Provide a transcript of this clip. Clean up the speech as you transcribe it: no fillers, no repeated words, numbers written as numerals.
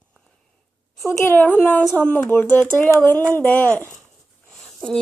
후기를 하면서 한번 몰드를 뜨려고 했는데.